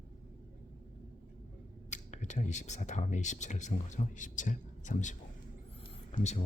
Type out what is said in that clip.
그렇죠? 24 다음에 27을 쓴 거죠. 27, 35. 35.